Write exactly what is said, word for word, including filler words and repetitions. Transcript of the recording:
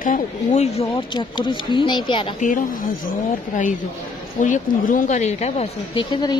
वो यार चेक करो इसकी, नहीं प्यारा। तेरह हजार प्राइस। और ये घुंघरुओं का रेट है बस। देखिए जरा।